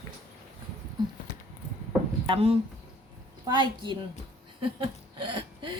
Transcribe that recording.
ตำป้ายกิน